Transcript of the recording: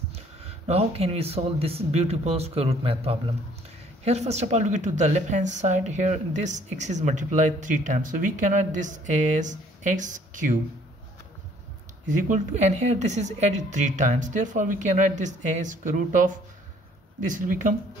Now how can we solve this beautiful square root math problem? Here first of all we get to the left hand side. Here this x is multiplied 3 times, so we can write this as x cube is equal to, and here this is added 3 times, therefore we can write this as square root of, this will become.